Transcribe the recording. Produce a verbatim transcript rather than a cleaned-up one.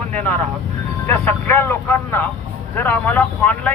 देणार आहोत. त्या सगळ्या लोकांना जर आम्हाला ऑनलाईन.